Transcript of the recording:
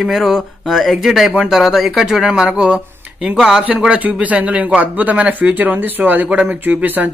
మీరు ఎగ్జిట్ అయిపోయిన తర్వాత ఇక్కడ చూడండి, మనకు ఇంకో ఆప్షన్ కూడా చూపిస్తాను. ఇందులో ఇంకో అద్భుతమైన ఫీచర్ ఉంది. సో అది కూడా మీకు చూపిస్తాను.